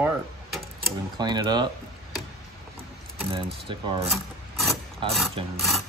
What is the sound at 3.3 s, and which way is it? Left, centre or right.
Speech, centre.